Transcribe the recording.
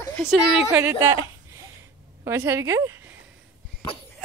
I should have recorded that. Want to try it again?